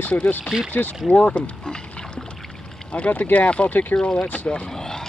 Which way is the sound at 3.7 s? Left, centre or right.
Left.